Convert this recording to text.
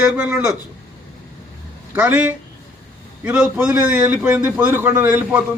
చైర్మన్లు ఉండొచ్చు, కానీ ఈరోజు పొదిలి వెళ్ళిపోయింది, పొదిలి కొండ వెళ్ళిపోతుంది.